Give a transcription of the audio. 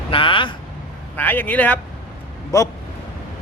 หนา หนาอย่างนี้เลยครับ บบ